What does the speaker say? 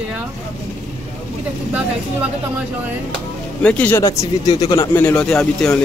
A. M kite tout bagay, timoun yo pa gentan manje anyen. Men ki jan daktivite ou te konn ap mennen lè w te abite anlè?